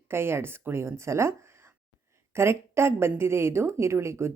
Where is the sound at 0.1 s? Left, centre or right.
Right.